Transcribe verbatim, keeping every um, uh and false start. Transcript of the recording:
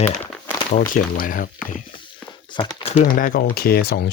เนี่ยเขาก็เขียนไว้นะครับนี่ ซักเครื่องได้ก็โอเคสอง